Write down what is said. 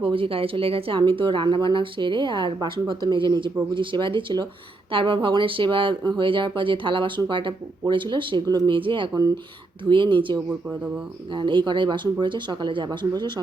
প্রভুজি কাজে চলে গেছে। আমি তো রান্নাবান্না সেরে আর বাসনপত্র মেজে নিয়েছি, প্রভুজি সেবা দিচ্ছিলো। তারপর ভগবানের সেবা হয়ে যাওয়ার পর যে থালা বাসন কয়টা পড়েছিল সেগুলো মেজে এখন ধুয়ে নিচে উপর করে দেবো। কারণ এই কটাই বাসন পড়েছে, সকালে যা বাসন পড়েছে সব।